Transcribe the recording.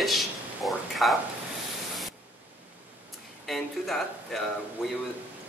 Dish or cup. And to that, we will